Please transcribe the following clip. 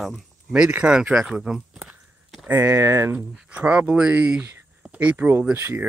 Made a contract with them, and probably April this year.